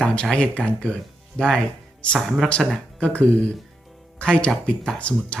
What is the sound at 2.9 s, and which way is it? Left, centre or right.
Speech, left.